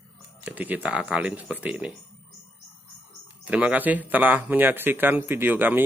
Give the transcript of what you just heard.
Jadi kita akalin seperti ini. Terima kasih telah menyaksikan video kami.